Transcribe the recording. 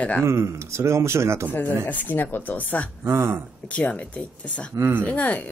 うん。それが面白いなと思ってね。それぞれが好きなことをさ、極めていってさ、それが。